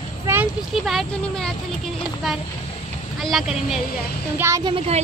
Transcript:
Friends पिछली बार तो नहीं मिला था, लेकिन इस बार अल्लाह करे मिल जाए, क्योंकि आज हमें घर।